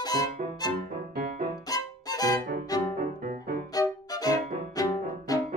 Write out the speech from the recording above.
(no speech)